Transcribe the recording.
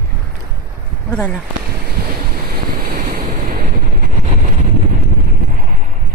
Guarda là.